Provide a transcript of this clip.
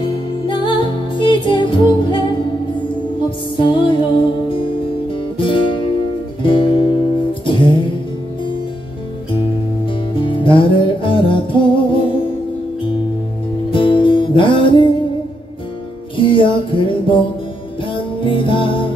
나 이제 후회 없어요. 그대 나를 알아도 나는 기억을 못합니다.